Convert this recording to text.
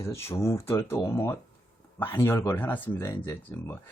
그래서 쭉들 또 뭐 많이 열거를 해놨습니다. 이제 뭐.